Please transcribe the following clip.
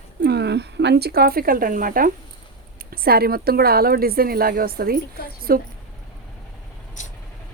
మంచి coffee colour అనమాట. శారీ మొత్తం కూడా all over design ఇలాగే వస్తుంది.